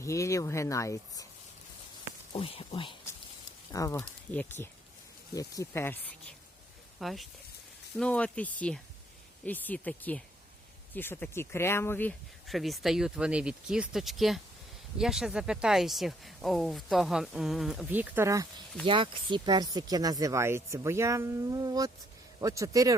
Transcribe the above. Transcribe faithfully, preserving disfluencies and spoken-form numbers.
Гілі вгинаються. Ой, ой. А во, які, які персики. Бачите? Ну от і сі, і сі такі, ті, що такі кремові, що відстають вони від кісточки. Я ще запитаюся у того м, Віктора, як ці персики називаються. Бо я, ну от, от чотири.